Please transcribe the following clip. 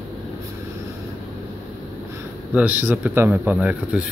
Zaraz się zapytamy pana, jaka to jest